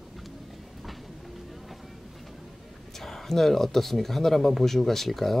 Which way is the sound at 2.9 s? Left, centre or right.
Centre.